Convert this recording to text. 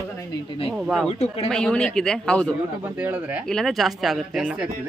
999. YouTube ಕಡೆ ತುಂಬ unique ಇದೆ. ಹೌದು. ಯೂಟ್ಯೂಬ್ ಅಂತ ಹೇಳಿದ್ರೆ ಇಲ್ಲಾಂದ್ರೆ ಜಾಸ್ತಿ ಆಗುತ್ತೆ ಇನ್ನು. ಜಾಸ್ತಿ ಆಗ್ತದೆ.